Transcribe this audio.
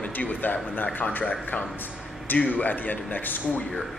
To do with that when that contract comes due at the end of next school year.